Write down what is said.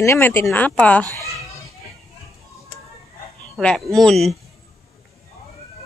Ini made in apa? Red Moon.